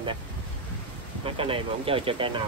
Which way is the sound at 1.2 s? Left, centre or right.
Centre.